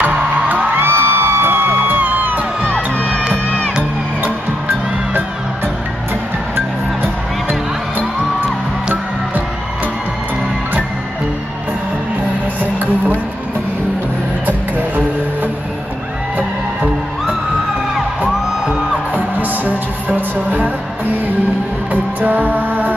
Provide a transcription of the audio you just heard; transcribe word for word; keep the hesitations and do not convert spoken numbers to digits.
Now and then I think of when we were together, like when you said you felt so happy you could die.